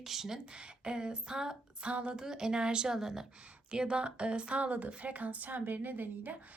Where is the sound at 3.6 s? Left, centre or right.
Right.